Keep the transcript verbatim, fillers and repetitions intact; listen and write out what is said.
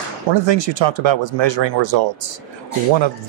One of the things you talked about was measuring results. One of